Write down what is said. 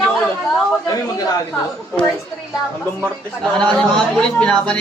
Ay, may mag-rally doon. First three lang. Hanggang Martes na. Ano kasi mga pulis, pinapanay.